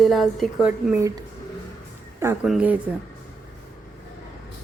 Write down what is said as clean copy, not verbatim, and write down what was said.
लाल तिखट, मीठ टाकून घ्यायचं.